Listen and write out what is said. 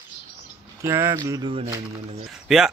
क्या वीडियो बनाएंगे? भैया।